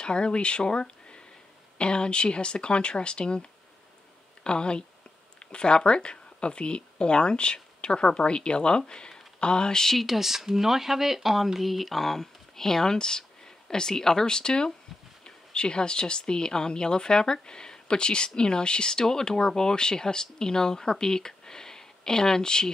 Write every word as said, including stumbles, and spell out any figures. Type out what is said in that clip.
Entirely sure. And she has the contrasting uh, fabric of the orange to her bright yellow. Uh, she does not have it on the um, hands as the others do. She has just the um, yellow fabric, but she's, you know, she's still adorable. She has, you know, her beak, and she